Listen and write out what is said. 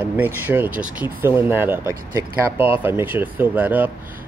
I make sure to just keep filling that up. I can take the cap off, I make sure to fill that up.